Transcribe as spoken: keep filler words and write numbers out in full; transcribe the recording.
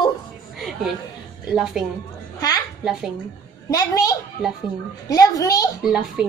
Okay. Laughing. Ha? Laughing. Love me? Laughing. Love me? Laughing.